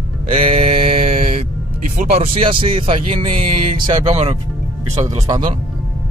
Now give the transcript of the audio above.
Η full παρουσίαση θα γίνει σε επόμενο επεισόδιο τέλος πάντων.